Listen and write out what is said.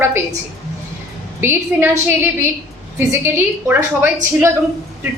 পেয়েছি, be it financially, be it physically, ওরা সবাই ছিল এবং।